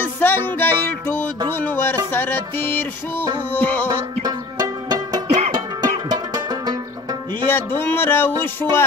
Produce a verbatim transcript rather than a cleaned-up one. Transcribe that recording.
څنګه یې ټول ژوند ورسره تېر شو، یا دومره وشوه.